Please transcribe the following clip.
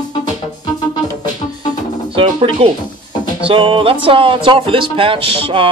So pretty cool. So that's all for this patch.